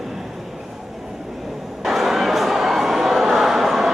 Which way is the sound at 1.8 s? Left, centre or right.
Centre.